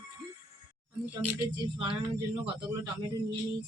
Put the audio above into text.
আমি tomato chips বানানোর জন্য কতগুলো টমেটো নিয়ে নিয়েছি।